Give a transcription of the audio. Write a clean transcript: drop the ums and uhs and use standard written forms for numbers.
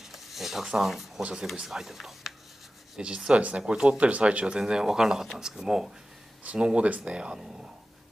たくさん放射性物質が入ってると。で、実はですね、これ通ってる最中は全然分からなかったんですけども、その後ですね、